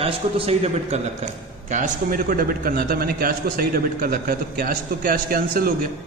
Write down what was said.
Cash को तो सही डेबिट कर रखा है, कैश को मेरे को डेबिट करना था, मैंने कैश को सही डेबिट कर रखा है, तो कैश तो कैश कैंसिल हो गया।